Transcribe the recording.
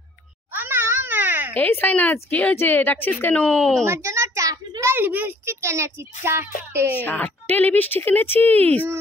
এই সাইনাজ, কি হয়েছে, ডাকছিস কেন? তোমার জন্য চারটে লিপস্টিক এনেছি। চারটে। চারটে লিপস্টিক এনেছিস?